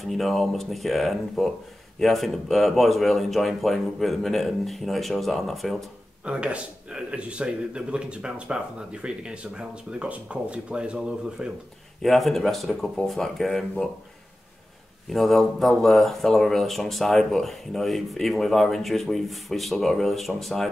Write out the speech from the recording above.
And, you know, almost nick it at end. But yeah, I think the boys are really enjoying playing rugby at the minute, and you know, it shows that on that field. And I guess, as you say, they'll be looking to bounce back from that defeat against St Helens, but they've got some quality players all over the field. Yeah, I think they rested a couple for that game, but you know, they'll have a really strong side. But you know, even with our injuries, we've still got a really strong side.